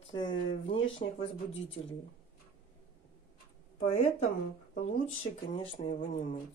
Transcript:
Внешних возбудителей. Поэтому лучше, конечно, его не мыть.